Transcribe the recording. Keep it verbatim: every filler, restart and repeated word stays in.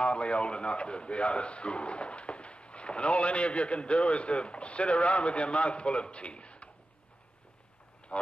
Hardly old enough to be out of school. And all any of you can do is to sit around with your mouth full of teeth.